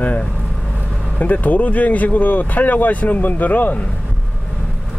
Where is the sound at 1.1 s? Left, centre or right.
Left.